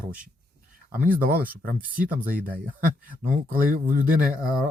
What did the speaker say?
Гроші. А мені здавалося, що прям всі там за ідею. Ну, коли у людини